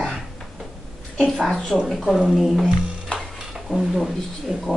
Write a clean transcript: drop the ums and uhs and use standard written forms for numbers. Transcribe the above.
E faccio le colonnine con 12 e con.